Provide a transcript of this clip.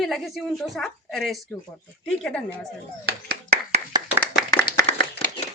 लगेच येऊन तो साप रेस्क्यू करतो. ठीक आहे, धन्यवाद सर.